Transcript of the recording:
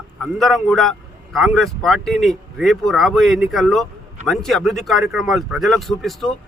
అందరం కూడా కాంగ్రెస్ పార్టీని రేపు రాబోయే ఎన్నికల్లో మంచి అభివృద్ధి కార్యక్రమాలు ప్రజలకు చూపిస్తూ.